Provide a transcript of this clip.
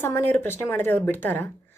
ಸಾಮಾನ್ಯರು ಪ್ರಶ್ನೆ ಮಾಡಿದ್ರೆ ಅವ್ರು ಬಿಡ್ತಾರಾ?